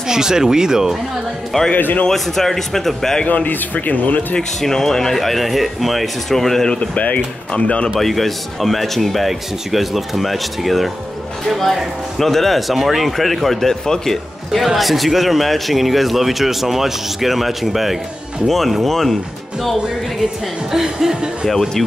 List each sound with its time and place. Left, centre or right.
0.1 s speech: centre
1.5 s a man's voice: centre
3.3 s speech: left
4.6 s a man's voice: centre
7.0 s speech: left
8.0 s a man's voice: centre
14.6 s a man's voice: centre
20.7 s speech: centre
21.5 s a man's voice: centre